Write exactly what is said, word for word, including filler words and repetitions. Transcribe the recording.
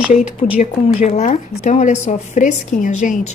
Jeito podia congelar. Então, olha só, fresquinha, gente.